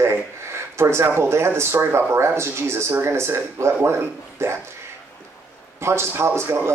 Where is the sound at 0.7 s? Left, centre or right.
Right.